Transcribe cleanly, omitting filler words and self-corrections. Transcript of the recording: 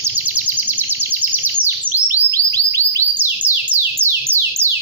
(no speech)